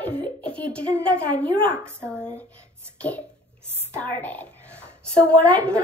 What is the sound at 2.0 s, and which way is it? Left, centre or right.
Speech, centre.